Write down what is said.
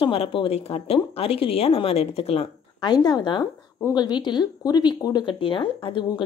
வரப்போவதை காட்டும் அறிகுறியாக நம்ம அதை எடுத்துக்கலாம். ஐந்தாவதாக, உங்கள் வீட்டில் குருவி கூடு கட்டினால் அது உங்கள்